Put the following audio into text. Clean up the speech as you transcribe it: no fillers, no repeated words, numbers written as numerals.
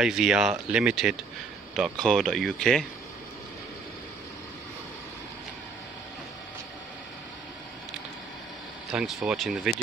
ivrlimited.co.uk. Thanks for watching the video.